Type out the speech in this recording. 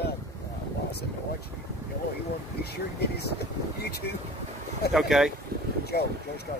While I sitting there watching you, he wanted to be sure to get his YouTube. Okay. Joe Stark.